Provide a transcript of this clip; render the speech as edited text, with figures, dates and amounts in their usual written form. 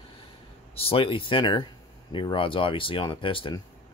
Slightly thinner. New rod's obviously on the piston.